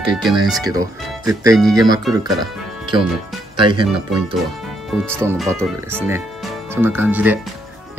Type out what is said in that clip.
きゃいけないんですけど、絶対逃げまくるから、今日の大変なポイントはこいつとのバトルですね。そんな感じで。